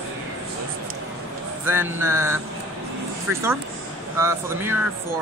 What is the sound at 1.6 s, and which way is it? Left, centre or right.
Speech, centre.